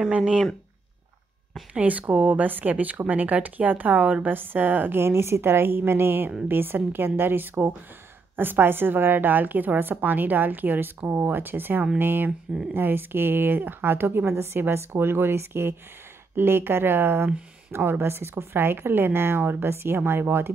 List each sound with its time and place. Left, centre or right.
1.7 s speech: right
4.3 s a woman's voice: right
5.0 s a woman's voice: right
11.0 s a woman's voice: right